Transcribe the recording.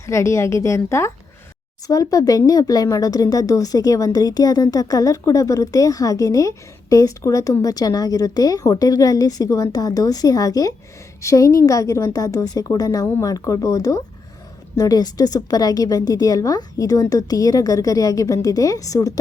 ರೆಡಿಯಾಗಿದೆ ಅಂತ. ಸ್ವಲ್ಪ ಬೆಣ್ಣೆ ಅಪ್ಲೈ ಮಾಡೋದ್ರಿಂದ ದೋಸೆಗೆ ಒಂದು ರೀತಿಯಾದಂಥ ಕಲರ್ ಕೂಡ ಬರುತ್ತೆ, ಹಾಗೆಯೇ ಟೇಸ್ಟ್ ಕೂಡ ತುಂಬ ಚೆನ್ನಾಗಿರುತ್ತೆ. ಹೋಟೆಲ್ಗಳಲ್ಲಿ ಸಿಗುವಂತಹ ದೋಸೆ ಹಾಗೆ ಶೈನಿಂಗ್ ಆಗಿರುವಂತಹ ದೋಸೆ ಕೂಡ ನಾವು ಮಾಡ್ಕೊಳ್ಬೋದು. ನೋಡಿ, ಎಷ್ಟು ಸೂಪರಾಗಿ ಬಂದಿದೆಯಲ್ವಾ? ಇದು ಅಂತೂ ತೀರಾ ಗರ್ಗರಿಯಾಗಿ ಬಂದಿದೆ. ಸುಡ್ತಾ.